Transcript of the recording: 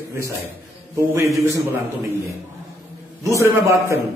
वैसा है, तो वो एजुकेशन प्लान तो नहीं है। दूसरे मैं बात करूं।